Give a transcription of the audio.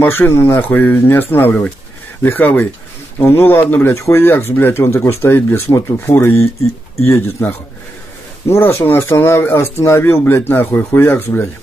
Машины, нахуй, не останавливай. Легковые. Он, ну ладно, блядь, хуякс, блядь, он такой стоит, блядь, смотрит, фура и едет, нахуй. Ну, раз он остановил, блядь, нахуй, хуякс, блядь.